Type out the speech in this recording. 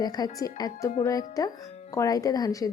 দেখাচ্ছি এত বড় একটা কড়াইতে ধান সেদ্ধ।